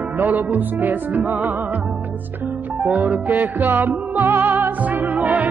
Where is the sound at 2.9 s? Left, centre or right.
Right.